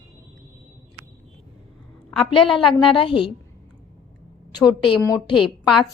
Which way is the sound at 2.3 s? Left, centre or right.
Left.